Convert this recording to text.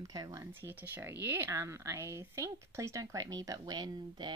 Ones here to show you. I think, please don't quote me, but when